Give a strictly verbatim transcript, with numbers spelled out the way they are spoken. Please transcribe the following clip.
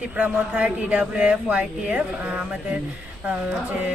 Tipra Motha, TWF, YTF, আমাদের যে।